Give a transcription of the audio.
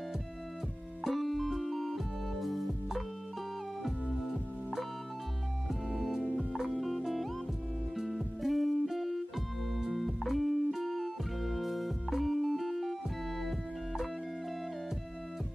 (no speech)